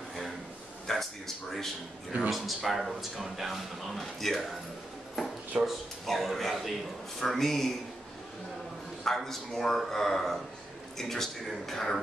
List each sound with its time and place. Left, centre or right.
0.8 s a man's voice: centre
5.6 s a man's voice: centre
9.0 s speech: centre